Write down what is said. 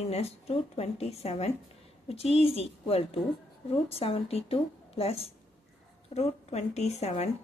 Minus root 27, which is equal to root 72 plus root 27.